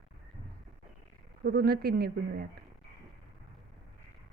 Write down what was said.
ऋण 3ने गुणूयात.